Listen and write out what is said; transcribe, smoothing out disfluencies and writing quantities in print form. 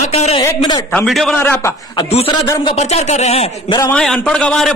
कह रहे हैं? एक मिनट, हम वीडियो बना रहे हैं आपका। अब दूसरा धर्म का प्रचार कर रहे हैं। मेरा वहाँ अनपढ़ गंवार है।